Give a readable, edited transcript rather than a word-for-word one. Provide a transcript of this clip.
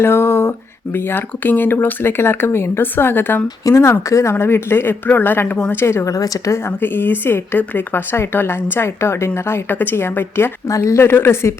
Hello, BR cooking and ബ്ലോഗ്സിലേക്ക് എല്ലാവർക്കും വീണ്ടും സ്വാഗതം. ഇന്ന് നമുക്ക് നമ്മുടെ വീട്ടിൽ എപ്പോഴുള്ള 2-3 ചേരുവകൾ വെച്ചിട്ട് നമുക്ക് ഈസി ആയിട്ട് ബ്രേക്ക്ഫാസ്റ്റ് ആയിട്ടോ ലഞ്ചായിട്ടോ ഡിന്നറായിട്ടോ ഒക്കെ ചെയ്യാൻ പറ്റിയ നല്ലൊരു റെസിപ്പി.